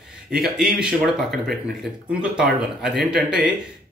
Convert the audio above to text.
ఇక ఈ విషయం కూడా పక్కన పెట్టినట్లయితే ఇంకో థర్డ్ వన్ అదేంటంటే